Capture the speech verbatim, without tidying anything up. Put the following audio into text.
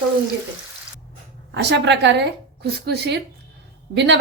तळून घेते. अशा प्रकारे खुसखुशीत बिना.